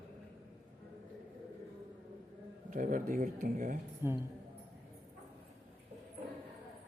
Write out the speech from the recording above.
Driver di gurutton ge.